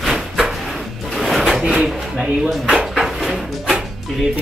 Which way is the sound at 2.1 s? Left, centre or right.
Right.